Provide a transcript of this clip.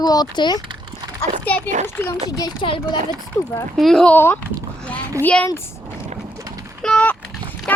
A w sklepie kosztują 30 albo nawet stówę. No, więc no.